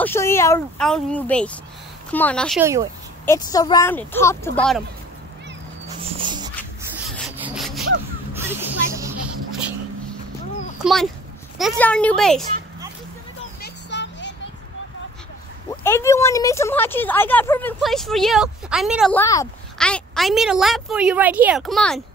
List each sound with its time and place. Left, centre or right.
0.0 s speech: centre
2.6 s speech: centre
3.3 s speech: centre
6.0 s dog: centre
7.2 s sawing: centre
8.3 s music: centre
10.8 s speech: centre
13.6 s music: left
15.8 s speech: centre